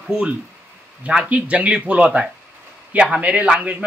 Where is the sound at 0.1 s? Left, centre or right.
Centre.